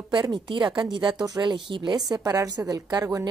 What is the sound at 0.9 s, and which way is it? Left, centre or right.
A woman's voice, right.